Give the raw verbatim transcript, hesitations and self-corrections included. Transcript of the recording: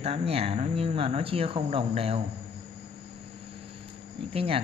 Tám nhà nó nhưng mà nó chia không đồng đều. Những cái nhà.